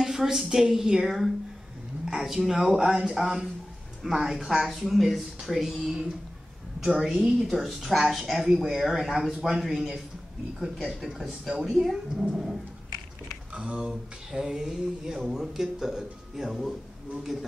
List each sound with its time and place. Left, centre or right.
0.0 s a sound: centre
0.4 s speech: centre
4.6 s speech: centre
5.9 s a woman's voice: centre
13.6 s speech: right
14.3 s speech: centre